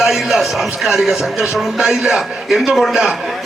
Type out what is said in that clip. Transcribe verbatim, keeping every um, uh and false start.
ഉണ്ടായില്ല, സാംസ്കാരിക സംഘർഷം ഉണ്ടായില്ല. എന്തുകൊണ്ടാ?